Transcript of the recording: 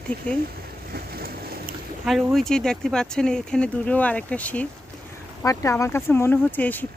থেকে। আর ওই যে দেখতে পাচ্ছেন এখানে দূরেও আরেকটা শিপ, বাট আমার কাছে মনে হচ্ছে এই শিপ।